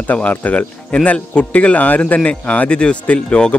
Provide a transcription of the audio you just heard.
വാർത്തകൾ. എന്നാൽ കുട്ടികൾ ആരും തന്നെ ആദ്യ ദിവസത്തിൽ.